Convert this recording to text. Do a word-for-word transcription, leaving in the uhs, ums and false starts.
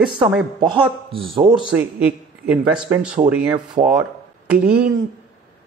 इस समय बहुत जोर से एक इन्वेस्टमेंट्स हो रही हैं फॉर क्लीन।